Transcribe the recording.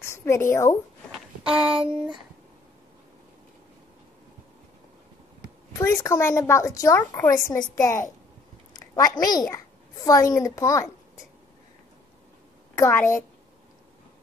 Video, and please comment about your Christmas day. Like me, falling in the pond. Got it.